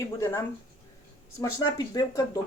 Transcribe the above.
І буде нам смачна підбивка до.